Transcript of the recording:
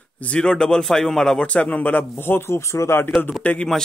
055 हमारा WhatsApp number है। बहुत खूबसूरत आर्टिकल, दुपट्टे की।